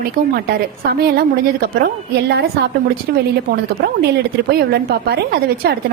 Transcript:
கவனிக்கவும் மாட்டாரு. சமையெல்லாம் முடிஞ்சதுக்கு அப்புறம் எல்லாரும் சாப்பிட்டு முடிச்சுட்டு வெளியில போனதுக்கு அப்புறம் உண்டியல் எடுத்துட்டு போய் எவ்வளோன்னு பாப்பாரு. அதை வச்சு அடுத்த